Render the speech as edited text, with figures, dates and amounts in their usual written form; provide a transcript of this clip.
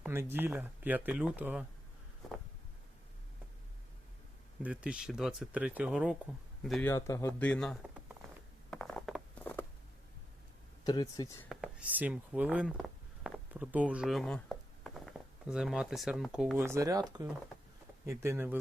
Неділя, 5 лютого 2023 року, 9 година 37 хвилин. Продовжуємо займатися ранковою зарядкою. Йде невеликий.